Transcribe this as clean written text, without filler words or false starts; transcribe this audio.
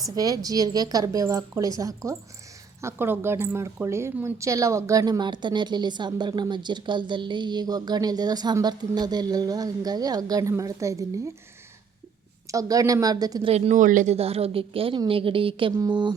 ಸಾಸಿವೆ, ಜೀರಿಗೆ, ಕರಿಬೇವು ಹಾಕ್ಕೊಳ್ಳಿ ಸಾಕು. ಹಾಕ್ಕೊಂಡು ಒಗ್ಗರಣೆ ಮಾಡ್ಕೊಳ್ಳಿ. ಮುಂಚೆ ಎಲ್ಲ ಒಗ್ಗರಣೆ ಮಾಡ್ತಾನೆ ಇರಲಿಲ್ಲ ಈ ಸಾಂಬಾರಿಗೆ ನಮ್ಮ ಅಜ್ಜಿರ ಕಾಲದಲ್ಲಿ. ಈಗ ಒಗ್ಗರಣೆ ಇಲ್ಲದೆ ಸಾಂಬಾರು ತಿನ್ನೋದೇ ಇಲ್ಲಲ್ವ, ಹಾಗಾಗಿ ಒಗ್ಗರಣೆ ಮಾಡ್ತಾಯಿದ್ದೀನಿ. ಒಗ್ಗರಣೆ ಮಾಡದೆ ತಿಂದರೆ ಇನ್ನೂ ಒಳ್ಳೇದಿದು ಆರೋಗ್ಯಕ್ಕೆ. ನೆಗಡಿ, ಕೆಮ್ಮು.